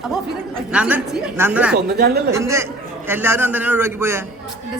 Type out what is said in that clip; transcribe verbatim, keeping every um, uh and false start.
നന്ദ നന്ദന, എന്ത് എല്ലാരും നന്ദനെ ഒഴിവാക്കി പോയേ?